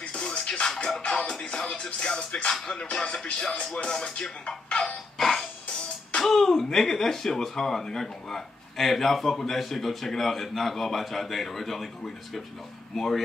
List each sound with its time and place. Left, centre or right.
0.0 s music: left
1.6 s music: centre
1.9 s speech: left
5.1 s music: centre
6.2 s speech: centre